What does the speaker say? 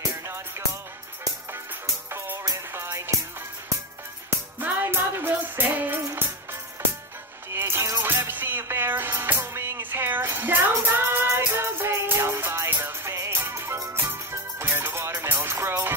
Dare not go, for if I do, My mother will say, did you ever see a bear combing his hair down by the bay, down by the bay, where the watermelons grow?